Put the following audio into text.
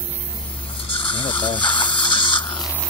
Rất là to.